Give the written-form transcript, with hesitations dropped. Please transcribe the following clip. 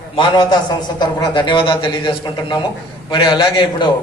మానవతా సంస్థ తరఫున ధన్యవాదాలు తెలియజేసుకుంటున్నాము. మరి అలాగే ఇప్పుడు.